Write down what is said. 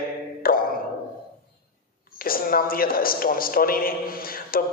Electron. किसने नाम दिया था? स्टोनी ने। तो।